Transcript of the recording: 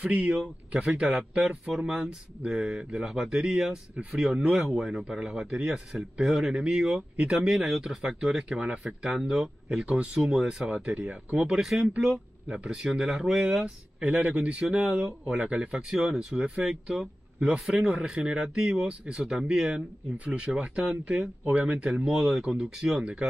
Frío, que afecta a la performance de las baterías. El frío no es bueno para las baterías, es el peor enemigo. Y también hay otros factores que van afectando el consumo de esa batería, como por ejemplo la presión de las ruedas, el aire acondicionado o la calefacción en su defecto, los frenos regenerativos, eso también influye bastante. Obviamente el modo de conducción de cada